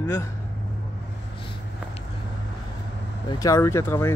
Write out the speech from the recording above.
Là. Un Carry 80.